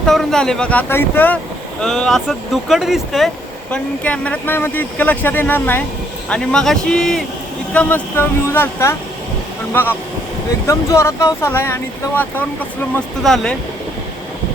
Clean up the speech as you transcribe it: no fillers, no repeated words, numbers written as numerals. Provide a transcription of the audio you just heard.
वातावरण झाले बघा आता इथं असं धुकट दिसतंय, पण कॅमेऱ्यात नाही म्हणजे इतकं लक्षात येणार नाही. आणि मगाशी इतका मस्त व्ह्यू झालता, पण बघा एकदम जोरात पाऊस आलाय आणि इथलं वातावरण कसलं मस्त झालंय.